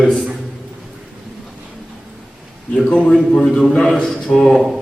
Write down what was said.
Лист, в якому він повідомляє, що